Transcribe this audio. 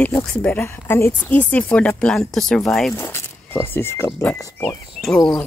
It looks better and it's easy for the plant to survive. Plus it's got black spots. Oh.